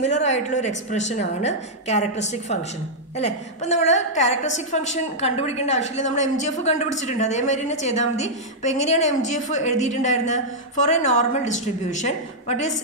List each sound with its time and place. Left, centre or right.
0.0 s a woman's voice: left
3.2 s a woman's voice: left